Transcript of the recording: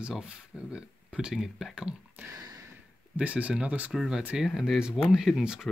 Of putting it back on. This is another screw right here, and there's one hidden screw.